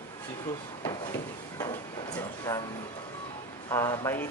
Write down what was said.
Seafood. May.